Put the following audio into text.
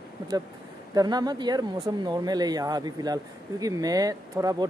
मतलब डरना मत यार, मौसम नॉर्मल है यहाँ अभी फ़िलहाल, क्योंकि मैं थोड़ा बहुत।